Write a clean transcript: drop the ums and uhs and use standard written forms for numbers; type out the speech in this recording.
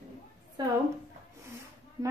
So,